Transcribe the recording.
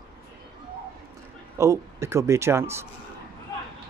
Oh, there could be a chance.